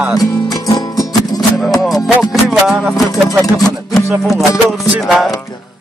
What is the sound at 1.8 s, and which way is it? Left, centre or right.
Music, centre.